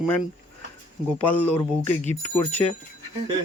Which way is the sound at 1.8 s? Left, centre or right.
Centre.